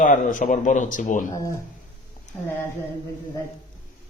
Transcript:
আর সবার বড় হচ্ছে বোন। আল্লাহ।